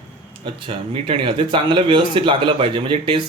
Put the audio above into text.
अच्छा, मीठ आणि हळद ते चांगलं व्यवस्थित लागलं पाहिजे, म्हणजे टेस्ट.